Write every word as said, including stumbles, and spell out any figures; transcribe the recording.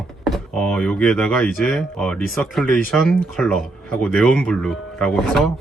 어, 여기에다가 이제 어, recirculation color 하고 neon blue라고 해서.